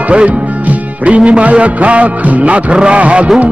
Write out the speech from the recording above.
Принимая как награду.